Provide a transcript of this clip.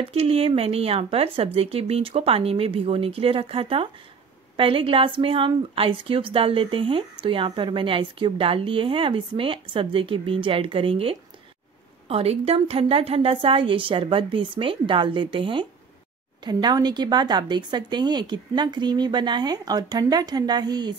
के लिए मैंने यहाँ पर सब्जे के बीज को पानी में भिगोने के लिए रखा था। पहले ग्लास में हम आइस क्यूब्स डाल लेते हैं। तो यहाँ पर मैंने आइस क्यूब डाल लिए हैं। अब इसमें सब्जे के बीज ऐड करेंगे और एकदम ठंडा ठंडा सा ये शरबत भी इसमें डाल देते हैं। ठंडा होने के बाद आप देख सकते हैं ये कितना क्रीमी बना है और ठंडा ठंडा ही।